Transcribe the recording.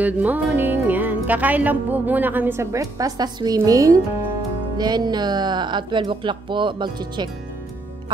Good morning. Yan. Kakain lang po muna kami sa breakfast, tas swimming. Then, at 12 o'clock po, mag-check.